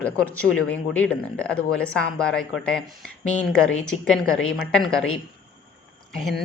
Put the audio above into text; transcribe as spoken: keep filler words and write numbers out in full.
കുറച്ച് ഉലുവയും കൂടി ഇടുന്നുണ്ട്. അതുപോലെ സാമ്പാറായിക്കോട്ടെ, മീൻ കറി, ചിക്കൻ കറി, മട്ടൻ കറി.